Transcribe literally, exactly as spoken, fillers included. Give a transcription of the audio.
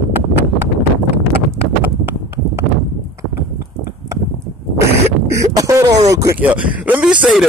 Hold on real quick, yo. Let me say this.